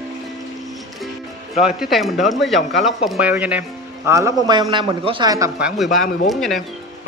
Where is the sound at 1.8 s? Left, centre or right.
Centre.